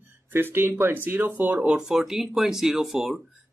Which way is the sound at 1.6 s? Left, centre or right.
Centre.